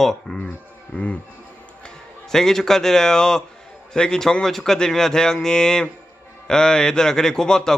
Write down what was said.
생일 축하드려요. 생일 정말 축하드립니다, 대장님. 아, 얘들아, 그래, 고맙다.